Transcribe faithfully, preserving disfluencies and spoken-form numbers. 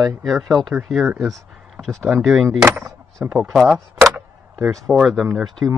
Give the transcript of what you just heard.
Air filter here is just undoing these simple clasps. There's four of them. There's two.